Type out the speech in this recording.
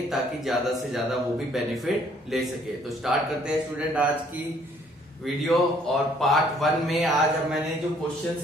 ताकि ज्यादा से ज्यादा वो भी बेनिफिट ले सके। तो स्टार्ट करते हैं स्टूडेंट आज की वीडियो। और पार्ट 1 में आज अब मैंने जो क्वेश्चंस